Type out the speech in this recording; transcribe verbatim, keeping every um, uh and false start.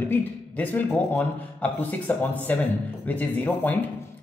Repeat, this will go on up to six upon seven, which is zero point.